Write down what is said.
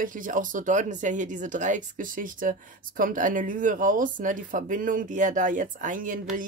Tatsächlich auch so deuten, ist ja hier diese Dreiecksgeschichte. Es kommt eine Lüge raus, ne, die Verbindung, die er da jetzt eingehen will.